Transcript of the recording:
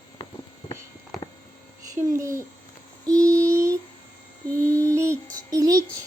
Şimdi ilik ilik.